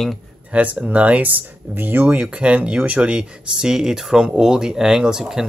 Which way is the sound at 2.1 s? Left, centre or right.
Right.